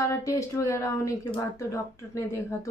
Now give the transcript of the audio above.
सारा टेस्ट वगैरह होने के बाद तो डॉक्टर ने देखा तो।